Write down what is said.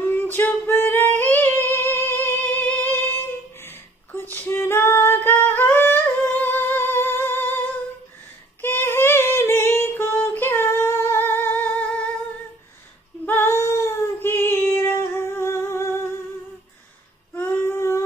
चुप रहे कुछ ना कहा, कहने को क्या बाकी रहा।